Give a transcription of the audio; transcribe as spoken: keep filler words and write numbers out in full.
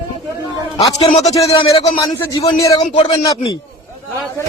আজকের মতো ছেড়ে দিলাম। এরকম মানুষের জীবন নিয়ে এরকম করবেন না আপনি।